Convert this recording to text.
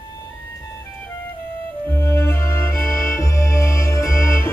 (no speech)